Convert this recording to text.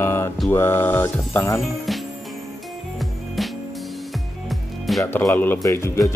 Dua jam tangan, nggak terlalu lebay juga.